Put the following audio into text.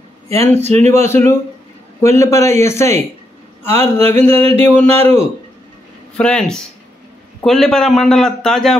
N Srinivasulu, Kollipara SI R Ravindra Reddy ఉన్నారు. Friends, Kollipara మండల తాజా.